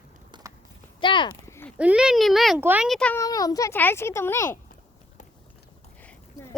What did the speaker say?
자, 은래님은 고양이 탐험을 엄청 잘하시기 때문에.